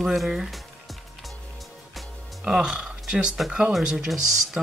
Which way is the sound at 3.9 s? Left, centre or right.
Centre.